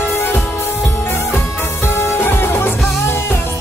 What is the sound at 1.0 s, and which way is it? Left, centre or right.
Music, left.